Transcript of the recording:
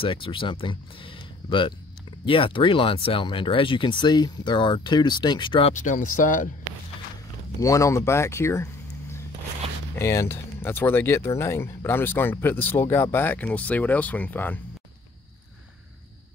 Insects or something. But yeah, three-line salamander. As you can see, there are two distinct stripes down the side, one on the back here, and that's where they get their name. But I'm just going to put this little guy back and we'll see what else we can find.